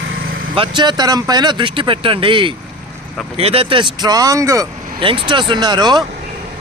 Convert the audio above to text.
వచ్చే తరం పైన దృష్టి పెట్టండి. ఏదైతే స్ట్రాంగ్ యంగ్స్టర్స్ ఉన్నారో.